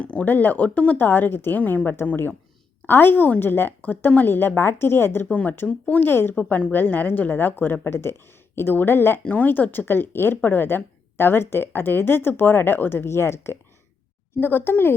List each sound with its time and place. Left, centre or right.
0.0 s a woman's voice: centre
5.3 s a woman's voice: left
9.2 s speech: left
14.3 s speech: left